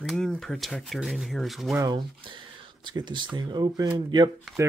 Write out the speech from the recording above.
Screen protector in here as well. Let's get this thing open. Yep, there.